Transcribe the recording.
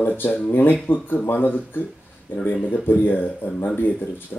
நினைச்ச நினைப்புக்கு, மனதுக்கு என்னுடைய மிகப்பெரிய நன்றியை தெரிவிச்சுக்கிறேன்.